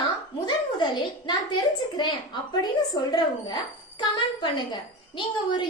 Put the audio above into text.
முதன் முதலில் நான் தெரிஞ்சுக்கிறேன் அப்படின்னு சொல்றவங்க கமெண்ட் பண்ணுங்க. நீங்க ஒரு